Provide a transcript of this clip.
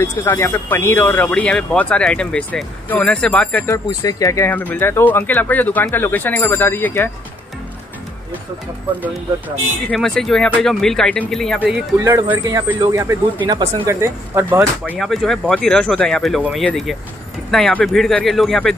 इसके साथ यहाँ पे पनीर और रबड़ी, यहाँ पे बहुत सारे आइटम बेचते हैं। तो ओनर से बात करते हैं और पूछते हैं क्या क्या यहाँ पे मिलता है। तो अंकल आपका जो दुकान का लोकेशन एक बार बता दीजिए क्या है। 156 रविंद्र। फेमस है जो यहाँ पे जो मिल्क आइटम के लिए यहाँ पे देखिए कुल्हड़ भर के यहाँ पे लोग यहाँ पे दूध पीना पसंद करते हैं और बहुत यहाँ पे जो है बहुत ही रश होता है यहाँ पे लोगों में। ये देखिए इतना यहाँ पे भीड़ करके लोग यहाँ पे।